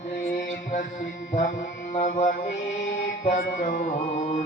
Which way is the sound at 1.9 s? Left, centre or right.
Left.